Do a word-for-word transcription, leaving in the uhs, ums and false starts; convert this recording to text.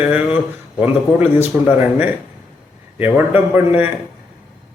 వంద కోట్లు తీసుకుంటారండి. ఎవరి డబ్బండి?